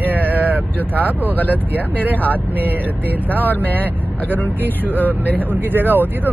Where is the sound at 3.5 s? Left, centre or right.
Left.